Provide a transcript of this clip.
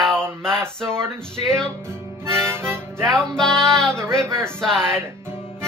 Down my sword and shield, down by the riverside.